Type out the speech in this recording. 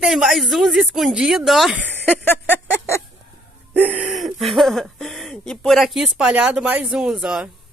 Tem mais uns escondidos, ó. E por aqui espalhado mais uns, ó.